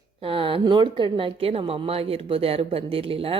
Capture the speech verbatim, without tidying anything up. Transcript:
ನೋಡ್ಕೊಂಡಕ್ಕೆ ನಮ್ಮ ಅಮ್ಮ ಆಗಿರ್ಬೋದು ಯಾರೂ ಬಂದಿರಲಿಲ್ಲ.